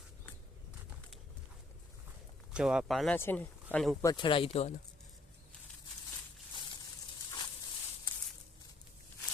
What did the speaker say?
જો આ પાના છે ને, આને ઉપર ચડાવી દેવાના.